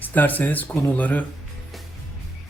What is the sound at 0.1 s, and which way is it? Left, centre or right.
Speech, left.